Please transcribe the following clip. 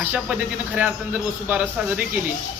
अशा पद्धतीनं खऱ्या अर्थानं जर वसुबारस साजरी केली.